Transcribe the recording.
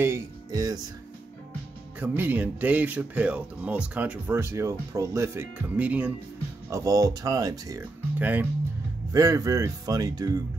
Is comedian Dave Chappelle, the most controversial, prolific comedian of all times here, okay? Very, very funny dude.